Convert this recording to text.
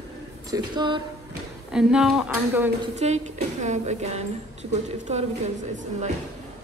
To iftar. And now I'm going to take a cab again to go to iftar because it's in like